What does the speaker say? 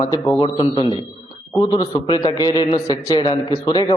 మతి పోగొడుతుంటుంది. కూతురు సుప్రీత కెరీర్ను సెట్ చేయడానికి సురేఖ.